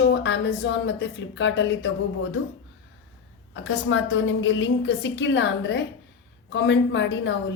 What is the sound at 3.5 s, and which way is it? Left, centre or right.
A woman's voice, left.